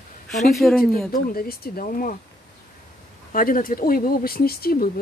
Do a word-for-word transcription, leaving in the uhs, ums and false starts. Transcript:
Помогите этот Шифера нет. дом довести до ума. Один ответ: ой, его бы снести бы.